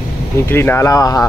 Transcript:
Inclinada la bajada.